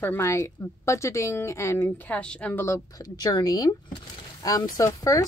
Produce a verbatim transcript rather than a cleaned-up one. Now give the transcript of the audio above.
For my budgeting and cash envelope journey. Um, so first,